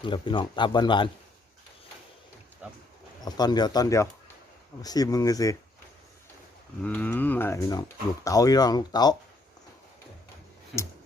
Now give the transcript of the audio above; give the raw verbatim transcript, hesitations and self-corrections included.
เดี๋ยวพี่น้องตับหวานๆเอาตอนเดียวตอนเดียวเอาซีมึงกันสิ อืมมาเลยพี่น้องลูกเต๋าพี่น้องลูกเต๋า